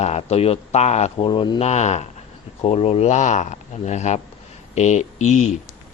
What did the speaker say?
โตโยต้าโคโรนาโคโรล่านะครับ AE